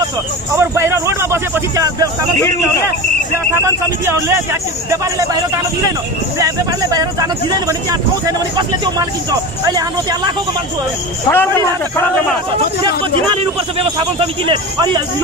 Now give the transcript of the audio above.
अब बाहिर रोडमा बसेपछि त्यहाँ व्यवस्थापन समितिहरूले त्यहाँ व्यापारीलाई बाहिर जान दिँदैन। व्यापारीलाई बाहिर जान दिँदैन भने त्यहाँ ठाउँ छैन भने कसले त्यो माल किन्छ? अहिले हाम्रो त्यहाँ लाखौँको माल त्यसको जिम्मा लिनुपर्छ व्यवस्थापन समितिले। अनि।